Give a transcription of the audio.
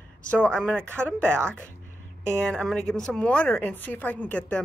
So I'm going to cut them back and I'm going to give them some water and see if I can get them.